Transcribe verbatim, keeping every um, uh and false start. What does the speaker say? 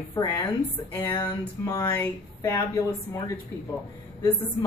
Friends and my fabulous mortgage people. This is